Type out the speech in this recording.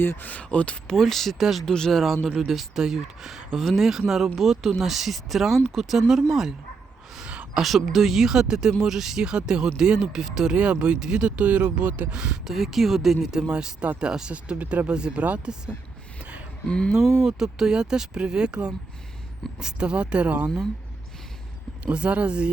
От в Польщі теж дуже рано люди встають. В них на роботу на 6 ранку це нормально. А щоб доїхати, ти можеш їхати годину, півтори або й дві до тої роботи. То в якій годині ти маєш встати, а ще ж тобі треба зібратися. Ну, тобто я теж привикла вставати рано. Зараз.